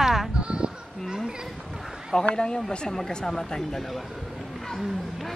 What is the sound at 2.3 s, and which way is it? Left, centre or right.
Speech, centre.